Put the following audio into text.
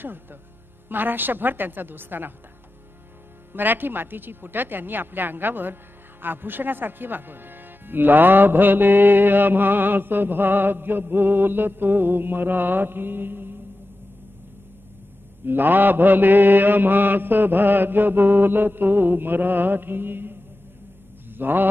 होतं. महाराष्ट्रभर त्यांचा दोस्ताना होता. मराठी मातीची पुटं त्यांनी आपल्या अंगावर आभूषणासारखी वागवली. लाभले आम्हास भाग्य बोलतो मराठी, लाभले आम्हास भाग्य बोलतो मराठी.